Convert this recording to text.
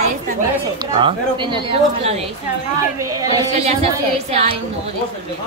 Esta, mire. ¿Ah? Pero le damos a la de esa. Pero es que le hace así, dice, ay, no, dice.